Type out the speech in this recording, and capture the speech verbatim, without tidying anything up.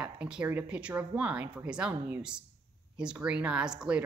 And carried a pitcher of wine for his own use. His green eyes glittered.